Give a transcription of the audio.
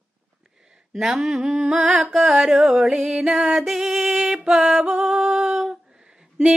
ನಮ್ಮ ಕರುಳಿನ ದೀಪವು.